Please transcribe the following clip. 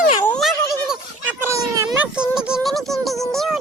நல்லா கொதிக்குது. அப்புறம் எங்க அம்மா கிண்டு கிண்டுன்னு கிண்டி கிண்டி.